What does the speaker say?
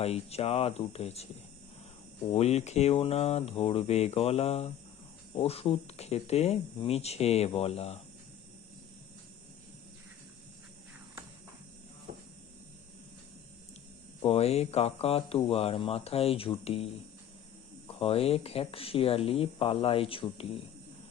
চাঁদ উঠেছে। ওল খেও না ধরবে গলা, ওষুধ খেতে মিছে বলা। কয়ে কাকাতুয়ার মাথায় ঝুঁটি, খয়ে খ্যাঁকশিয়ালি পালায় ছুটি।